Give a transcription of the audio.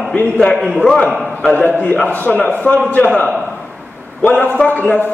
Binta Imran allati ahsanat farjaha wa nafakhna.